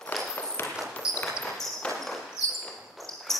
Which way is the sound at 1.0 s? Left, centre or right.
Centre.